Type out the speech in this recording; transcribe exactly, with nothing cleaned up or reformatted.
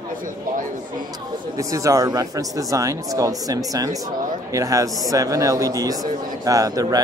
This is our reference design. It's called SimSense. It has seven L E Ds. Uh, the red